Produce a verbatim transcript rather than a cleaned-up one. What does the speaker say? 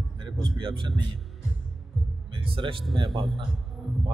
मेरे पास कोई ऑप्शन नहीं है, मेरी सरिश्त में भागना।